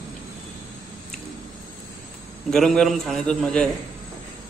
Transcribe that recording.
गरम गरम खाण्यातच मजा आहे.